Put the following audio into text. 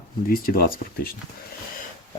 220 практично.